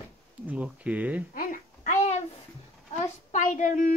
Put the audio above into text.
Okay. And I have a Spider.